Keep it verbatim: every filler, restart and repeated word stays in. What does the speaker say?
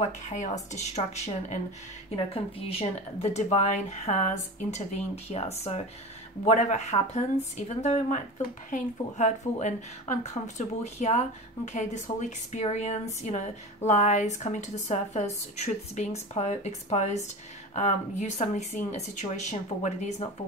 Chaos, destruction, and, you know, confusion, the divine has intervened here. So whatever happens, even though it might feel painful, hurtful, and uncomfortable here, okay, this whole experience, you know, lies coming to the surface, truths being exposed, um, you suddenly seeing a situation for what it is, not for